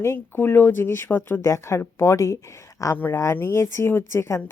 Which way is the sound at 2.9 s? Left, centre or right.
Left.